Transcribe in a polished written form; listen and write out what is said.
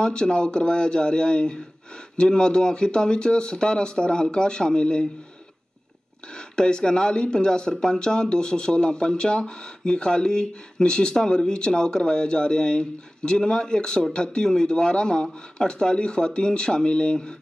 चुनाव करवाया जा रहा है, जिनमें दोवां खित्तां विच 17-17 हलका शामिल है। तो इसके नाल ही 50 सरपंचां, 216 पंचां की खाली नशिस्तां पर भी चुनाव करवाया जा रहा है, जिनमें 138 उम्मीदवारां में 48 खवातीन शामिल हैं।